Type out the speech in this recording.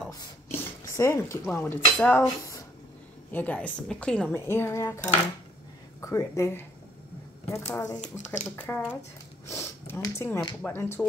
See, me keep going with itself. Yeah, guys, so me clean up my area, can create the, you call it, me create the card. I think I put back in two.